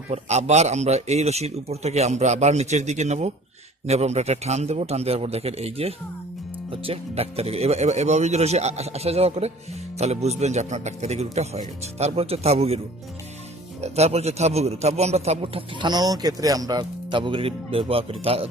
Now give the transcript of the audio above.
তারপর আবার আমরা এই রশির উপর থেকে আমরা আবার নিচের দিকে নেব, আমরা একটা টান দেবো। টান দেওয়ার পর দেখেন এই যে হচ্ছে ডাক্তারি গেরু। এভাবে যদি রশি আসা যাওয়া করে তাহলে বুঝবেন যে আপনার ডাক্তারি গেরুটা হয়ে গেছে। তারপর হচ্ছে তাবু গেরু। তারপর হচ্ছে তাবু গেরু। তাবু আমরা তাবু টানানোর ক্ষেত্রে আমরা তাবু গেরু ব্যবহার করি।